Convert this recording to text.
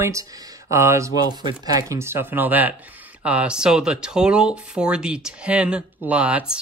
As well with packing stuff and all that. So the total for the 10 lots.